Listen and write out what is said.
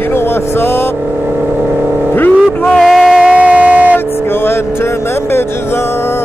You know what's up. Tube lights! Go ahead and turn them bitches on.